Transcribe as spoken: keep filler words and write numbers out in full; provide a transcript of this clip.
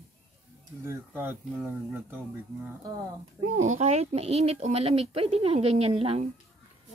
Hindi kahit malamig na tubig nga. Oo. Oo, kahit mainit o malamig, pwede nga ganyan lang.